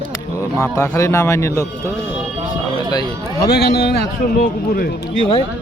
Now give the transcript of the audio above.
ও মাথা খালি নামাইনি লোক তো ঝামেলাই। হবে কেন? 100 লোক উপরে কি ভাই?